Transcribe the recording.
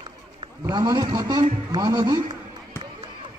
Brahmani 13, Mahanadi.